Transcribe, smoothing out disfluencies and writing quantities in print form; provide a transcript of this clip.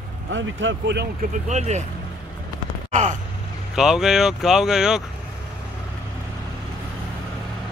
Hani bir tane kocaman köpek var ya. Kavga yok, kavga yok.